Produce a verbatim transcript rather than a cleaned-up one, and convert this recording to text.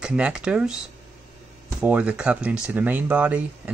Connectors for the couplings to the main body, and